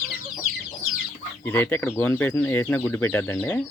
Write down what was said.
ఇదైతే ఇక్కడ గోను వేసిన గుడ్డు పెట్టేద్దండి.